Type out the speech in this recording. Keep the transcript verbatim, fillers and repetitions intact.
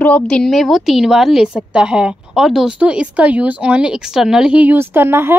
Drop दिन में वो तीन बार ले सकता है। और दोस्तों इसका use only external ही यूज़ करना है।